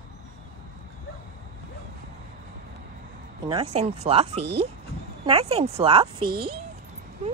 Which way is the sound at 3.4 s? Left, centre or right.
Centre.